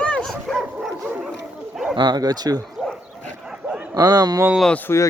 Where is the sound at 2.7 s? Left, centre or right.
Centre.